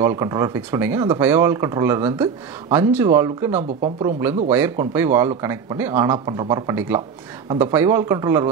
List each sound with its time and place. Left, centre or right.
0.0 s speech: centre
3.5 s speech: centre
4.5 s speech: centre